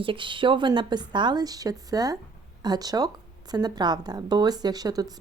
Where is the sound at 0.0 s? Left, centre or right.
Right.